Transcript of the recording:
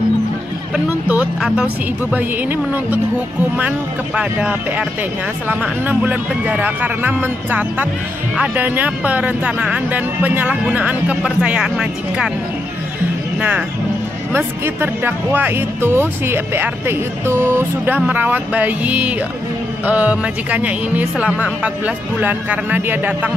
Penuntut atau si ibu bayi ini menuntut hukuman kepada PRT-nya selama 6 bulan penjara karena mencatat adanya perencanaan dan penyalahgunaan kepercayaan majikan. Nah, meski terdakwa itu, si PRT itu sudah merawat bayi majikannya ini selama 14 bulan karena dia datang.